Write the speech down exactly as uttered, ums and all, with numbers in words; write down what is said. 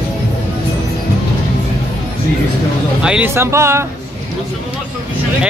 Ah, il est sympa, hein.